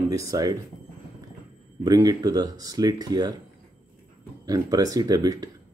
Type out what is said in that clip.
On this side, bring it to the slit here and press it a bit.